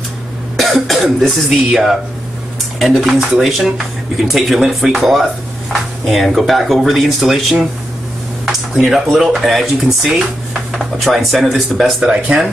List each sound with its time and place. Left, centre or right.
0.8 s speech: centre
11.8 s speech: centre